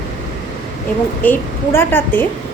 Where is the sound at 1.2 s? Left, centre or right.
Centre.